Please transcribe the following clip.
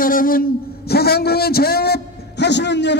여러분, 소상공인 자영업 하시는 여러분.